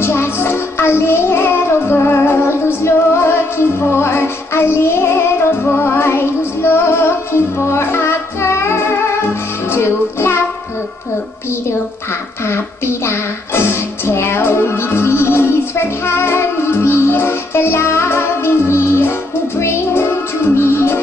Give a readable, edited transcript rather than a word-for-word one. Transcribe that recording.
Just a little girl who's looking for a little boy who's looking for a girl to love. Poo poo pee pop pop pee da. Tell me please, where can he be, the loving he who bring to me?